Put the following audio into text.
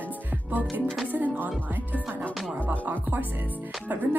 Both in person and online, to find out more about our courses. But remember,